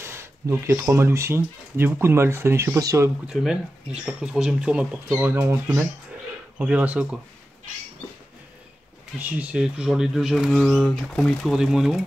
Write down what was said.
Donc il y a 3 mâles aussi. Il y a beaucoup de mâles cette année, je sais pas s'il y aura beaucoup de femelles. J'espère que le troisième tour m'apportera énormément de femelles. On verra ça quoi. Ici c'est toujours les deux jeunes du premier tour des moineaux.